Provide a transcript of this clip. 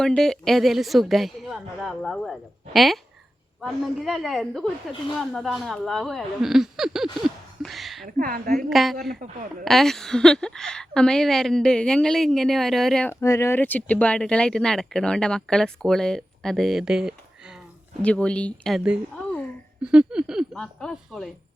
കൊണ്ട് ഏതായാലും സുഖമായി. വന്നതാ അള്ളാഹു ആലം. ഏ? വന്നെങ്കിലല്ലേ, എന്ത് കുറ്റത്തിന് വന്നതാണ് അള്ളാഹു ആലം. അമ്മായി വരണ്ട്. ഞങ്ങൾ ഇങ്ങനെ ഓരോരോ ഓരോരോ ചുറ്റുപാടുകളായിട്ട് നടക്കണോണ്ട മക്കളെ സ്കൂള്, അത് ഇത്, ജോലി, അത്. മക്കളെ സ്കൂള്.